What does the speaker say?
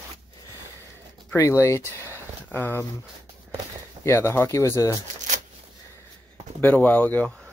Pretty late. Yeah, the hockey was a bit a while ago.